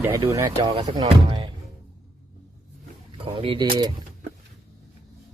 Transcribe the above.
เดี๋ยวให้ดูหน้าจอกันสักหน่อย ของดีๆ